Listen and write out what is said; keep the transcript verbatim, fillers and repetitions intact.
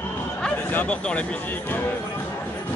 C'est important la musique.